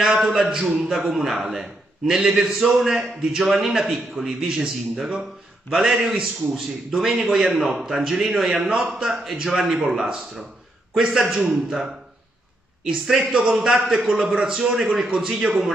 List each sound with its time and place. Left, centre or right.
0.0 s a man's voice: centre
12.8 s a man's voice: centre
13.3 s a man's voice: right
13.6 s a man's voice: centre